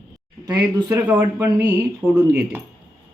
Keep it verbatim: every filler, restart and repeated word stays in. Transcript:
आता हे दुसरं कवट पण मी फोडून घेते.